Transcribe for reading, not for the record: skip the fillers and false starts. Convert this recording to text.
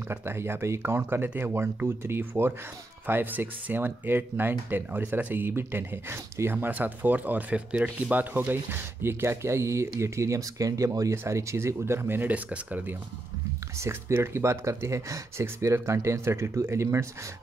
करता है। यहाँ पे ये काउंट कर लेते हैं 1 2 3 4 5 6 7 8 9 10 और इस तरह से ये भी 10 है। तो ये हमारे साथ फोर्थ और फिफ्थ पीरियड की बात हो गई। ये क्या क्या, ये यूटेरियम, स्कैंडियम और ये सारी चीज़ें उधर मैंने डिस्कस कर दिया। सिक्स्थ पीरियड की बात करते हैं। Six period contains 32 elements.